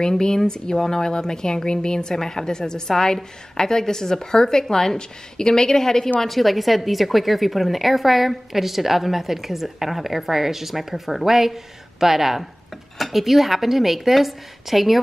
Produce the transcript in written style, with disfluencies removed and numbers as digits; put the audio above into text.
Green beans. You all know I love my canned green beans, so I might have this as a side. I feel like this is a perfect lunch. You can make it ahead if you want to. Like I said, these are quicker if you put them in the air fryer. I just did oven method because I don't have an air fryer. It's just my preferred way. But if you happen to make this, tag me over.